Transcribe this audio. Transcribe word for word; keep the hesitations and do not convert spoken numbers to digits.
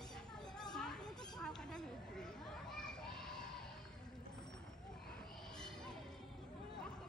সাইকেলে তো পা কাটা হয়েছে।